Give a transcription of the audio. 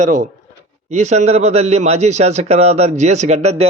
ಈ ಸಂದರ್ಭದಲ್ಲಿ ಮಾಜಿ ಶಾಸಕರಾದ ಜಿ.ಎಸ್. ಗಡ್ಡದೇವರ.